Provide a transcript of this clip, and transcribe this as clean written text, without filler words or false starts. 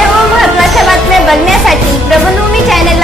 सर्व महत्त्वाच्या बातम्या बघण्यासाठी प्रबंधभूमी चॅनलला.